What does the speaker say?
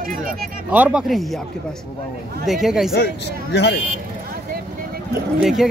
और बकरे हैं ये आपके पास? देखिएगा इसे, देखिएगा।